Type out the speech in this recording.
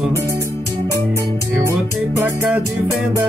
Eu botei placa de venda.